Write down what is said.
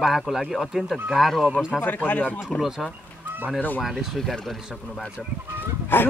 लागि अत्यन्त गाह्रो अवस्था छ, परिवार ठुलो छ भनेर उहाँले स्वीकार गरिसक्नु भएको छ।